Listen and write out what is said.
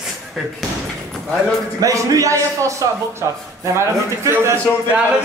Hij loopt niet te Mees, nu jij even als bokszak. Nee, maar dat niet te kutten. Ja,